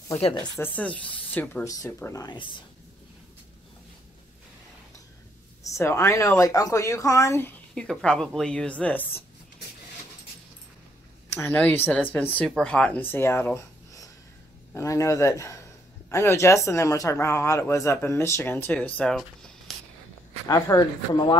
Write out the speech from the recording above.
Look at this. This is super, super nice. So I know, like Uncle Yukon, you could probably use this. I know you said it's been super hot in Seattle. And I know Jess and them were talking about how hot it was up in Michigan too. So I've heard from a lot.